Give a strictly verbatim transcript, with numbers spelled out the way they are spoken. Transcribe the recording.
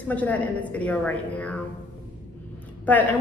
Too much of that in this video right now. But I